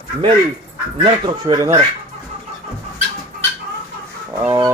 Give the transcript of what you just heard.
Mel nartrok shwere nar.